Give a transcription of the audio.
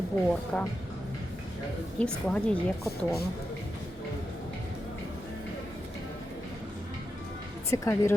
Борка. І в складі є котон. Цікаві.